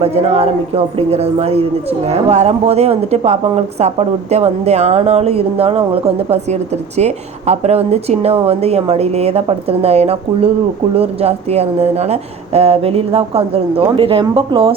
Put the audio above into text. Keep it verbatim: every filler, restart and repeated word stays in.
பஜனை ஆரம்பிக்கும் அப்படிங்கிறது மாதிரி இருந்துச்சுங்க. வரும்போதே வந்துட்டு பாப்பாங்களுக்கு சாப்பாடு கொடுத்தே வந்தேன். ஆனாலும் இருந்தாலும் அவங்களுக்கு வந்து பசி எடுத்துருச்சு. அப்புறம் வந்து சின்னவன் வந்து என் மடியிலேயே தான் படுத்திருந்தான். ஏன்னா குளிர் குளிர் ஜாஸ்தியாக இருந்ததுனால வெளியில தான் உட்காந்துருந்தோம். இப்படி ரொம்ப க்ளோஸ்.